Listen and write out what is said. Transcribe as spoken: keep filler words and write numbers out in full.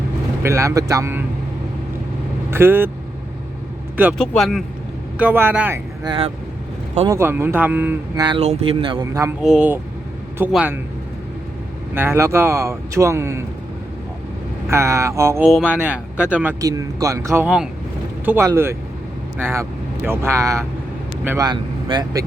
เป็นร้านประจำคือ เกือบทุกวัน ก็ว่าได้นะครับ เพราะเมื่อก่อนผมทำงานโรงพิมพ์เนี่ย ผมทำโอ ทุกวัน นะ แล้วก็ช่วง อ่าออกโอมาเนี่ย ก็จะมากินก่อนเข้าห้อง ทุกวันเลย นะครับ เดี๋ยวพา แม่บ้านแวะไป